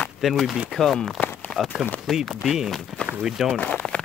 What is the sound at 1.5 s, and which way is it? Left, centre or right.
Run, left.